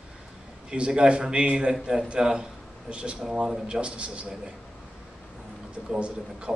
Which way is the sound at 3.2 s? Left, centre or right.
Centre.